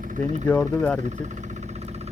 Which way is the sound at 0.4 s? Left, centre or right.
Centre.